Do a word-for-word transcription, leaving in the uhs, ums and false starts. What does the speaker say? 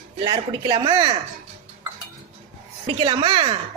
எல்லாரும் குடிக்கலாமா? குடிக்கலாமா?